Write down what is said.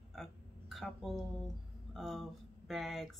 A couple of bags.